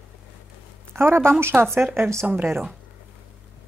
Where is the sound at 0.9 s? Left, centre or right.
Right.